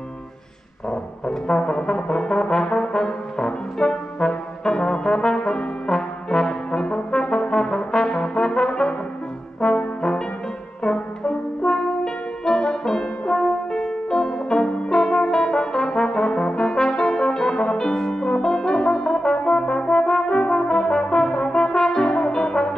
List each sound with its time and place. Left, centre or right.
1.2 s brass instrument: left
13.3 s music: centre
19.3 s brass instrument: centre